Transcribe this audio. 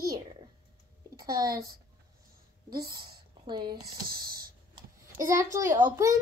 Here, because this place is actually open.